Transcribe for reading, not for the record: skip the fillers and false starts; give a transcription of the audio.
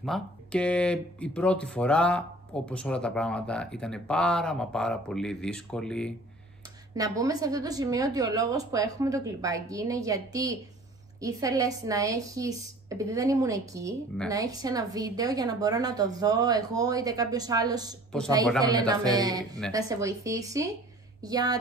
Και η πρώτη φορά, όπως όλα τα πράγματα, ήταν πάρα μα πάρα πολύ δύσκολη. Να πούμε σε αυτό το σημείο ότι ο λόγος που έχουμε το κλιπάκι είναι γιατί ήθελες να έχεις, επειδή δεν ήμουν εκεί, να έχεις ένα βίντεο για να μπορώ να το δω εγώ είτε κάποιος άλλος που θα ήθελε να σε βοηθήσει για